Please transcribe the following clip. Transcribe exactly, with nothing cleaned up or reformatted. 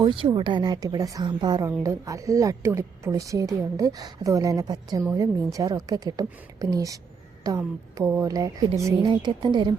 ഒഴിച്ചു കൂട്ടാനായിട്ട് ഇവിടെ സാമ്പാറുണ്ട്, നല്ല അടിപൊളി പുളിശ്ശേരിയുണ്ട്, അതുപോലെ തന്നെ പച്ചമോരും മീൻചാറും ഒക്കെ കിട്ടും. പിന്നെ ഇഷ്ടം പോലെ പിന്നെ മീൻ ഐറ്റത്തിന്റെ.